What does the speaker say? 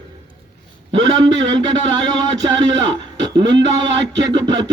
ముడంబి Venkata రాఘవాచార్యుల నిందావాక్యకు.